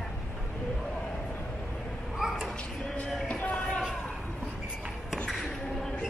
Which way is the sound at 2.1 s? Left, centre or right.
Centre.